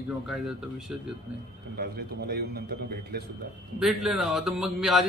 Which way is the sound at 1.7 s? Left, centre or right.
Right.